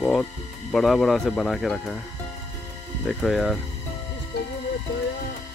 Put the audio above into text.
बहुत बड़ा बड़ा से बना के रखा है, देखो यार।